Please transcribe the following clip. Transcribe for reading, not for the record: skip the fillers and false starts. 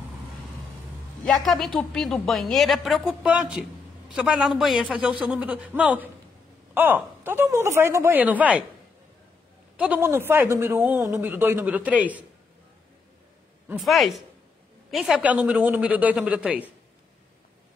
E acaba entupindo o banheiro, é preocupante. Você vai lá no banheiro fazer o seu número... Não, ó, todo mundo vai no banheiro, não vai? Todo mundo faz número 1, número 2, número 3? Não faz? Quem sabe que é o número 1, número 2, número 3?